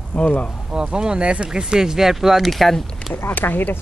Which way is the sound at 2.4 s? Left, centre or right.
Centre.